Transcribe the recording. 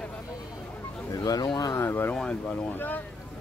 Elle va loin, elle va loin, elle va loin.